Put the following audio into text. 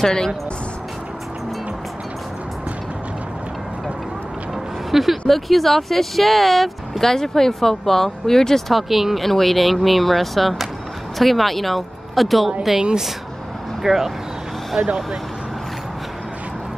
Turning. Look who's off his shift. The guys are playing football. We were just talking and waiting, me and Marissa. Talking about, you know, adult things. Girl, adult things.